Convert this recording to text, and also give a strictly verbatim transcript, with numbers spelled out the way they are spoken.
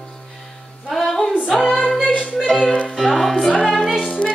Warum soll er nicht mit ihr? Warum soll er nicht mit